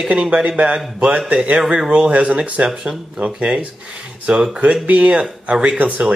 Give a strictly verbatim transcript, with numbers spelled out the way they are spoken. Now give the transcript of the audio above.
Anybody back, but the, every rule has an exception, okay? So it could be a, a reconciliation.